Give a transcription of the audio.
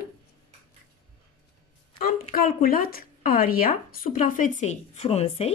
Am calculat aria suprafeței frunzei.